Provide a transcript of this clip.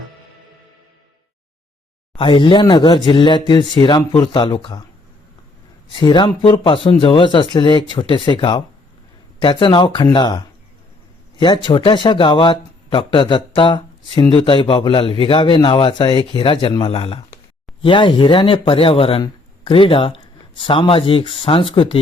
अहिल्यानगर जिल्ह्यातील श्रीरामपूर तालुका, श्रीरामपूरपासून जवळच असलेले एक छोटेसे गाव, त्याचं नाव खंडाळा. या छोट्याशा गावात डॉक्टर दत्ता सिंधुताई बाबूलाल विगावे नावाचा एक हिरा जन्माला आला. या हिऱ्याने पर्यावरण, क्रीडा, सामाजिक, सांस्कृतिक.